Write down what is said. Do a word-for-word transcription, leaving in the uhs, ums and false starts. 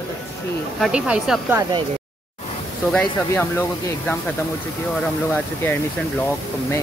Thirty five से अब तो आ जाएगा। सो गाइस, अभी हम लोगों की एग्ज़ाम ख़त्म हो चुकी है और हम लोग आ चुके हैं एडमिशन ब्लॉक में।